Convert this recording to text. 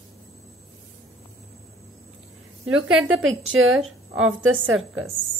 Look at the picture of the circus.